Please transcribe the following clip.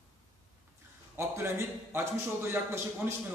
Abdülhamit açmış olduğu yaklaşık 13 bin